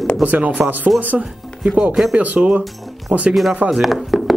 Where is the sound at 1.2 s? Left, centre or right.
Right.